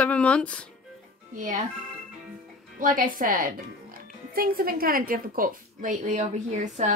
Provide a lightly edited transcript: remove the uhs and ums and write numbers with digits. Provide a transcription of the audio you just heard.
7 months? Yeah. Like I said, things have been kind of difficult lately over here, so.